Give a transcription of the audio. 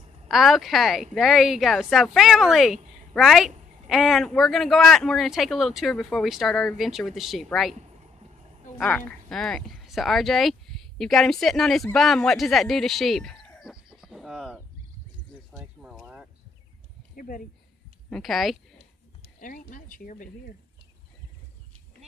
Okay, there you go. So family, right? And we're going to go out and we're going to take a little tour before we start our adventure with the sheep, right? All right. All right. So RJ, you've got him sitting on his bum. What does that do to sheep? Just makes them relax. Here, buddy. Okay. There ain't much here, but here.